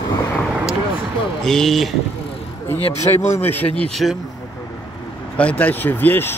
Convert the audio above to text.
I nie przejmujmy się niczym. Pamiętajcie, wieść.